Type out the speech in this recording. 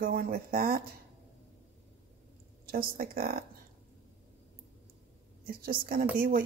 Go in with that, just like that. It's just going to be what